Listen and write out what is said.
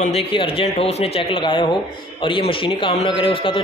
बंदे की अर्जेंट हो, उसने चेक लगाया हो और ये मशीनी काम ना करे उसका तो।